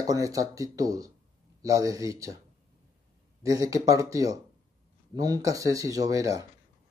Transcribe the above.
Con exactitud la desdicha. Desde que partió, nunca sé si lloverá.